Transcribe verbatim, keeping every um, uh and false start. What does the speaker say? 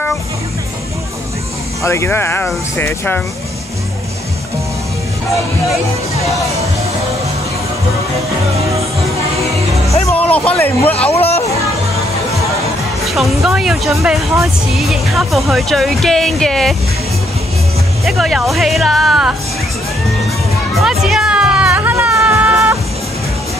我哋見到人喺度射槍。希望我落翻嚟唔會嘔咯。松哥要準備開始克服佢最驚嘅一個遊戲啦！開始啦，Hello。